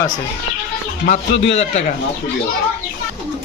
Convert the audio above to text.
আছে, মাত্র 2000 টাকা। মাত্র 2000।